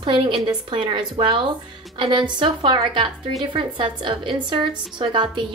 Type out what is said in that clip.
Planning in this planner as well. And then so far I got three different sets of inserts. So I got the